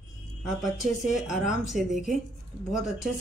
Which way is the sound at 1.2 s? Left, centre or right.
Left.